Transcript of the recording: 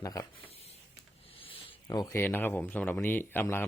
นะครับ โอเคนะครับผมสำหรับวันนี้อำลา